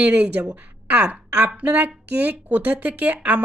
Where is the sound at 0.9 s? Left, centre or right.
Right.